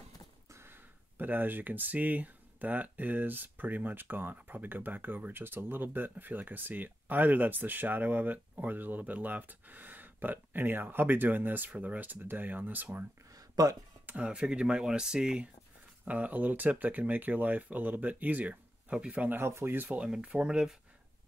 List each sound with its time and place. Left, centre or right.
0.7 s speech: right
14.0 s a sound: right
14.3 s speech: centre
16.1 s speech: right
19.3 s speech: right
19.9 s speech: centre